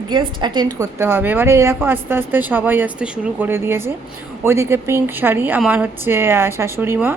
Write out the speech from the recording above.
Guest attend করতে হবে। এবারে এরকম আস্তে আস্তে সবাই আসতে শুরু করে দিয়েছে। ওইদিকে পিঙ্ক শাড়ি আমার হচ্ছে শাশুড়ি মা।